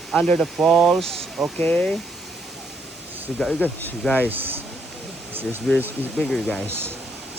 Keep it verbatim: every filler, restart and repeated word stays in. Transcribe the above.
Under the falls, okay. So guys, guys, this is very bigger, guys.